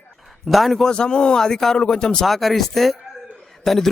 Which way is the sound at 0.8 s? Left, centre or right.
Centre.